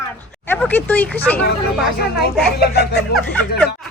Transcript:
এ কি তুই খুশি?